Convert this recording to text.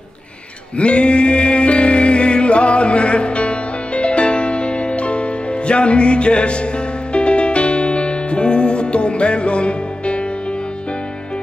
Μιλάνε για νίκες που το μέλλον.